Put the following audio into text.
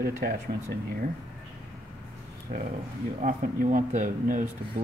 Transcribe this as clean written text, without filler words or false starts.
Attachments in here. So you want the nose to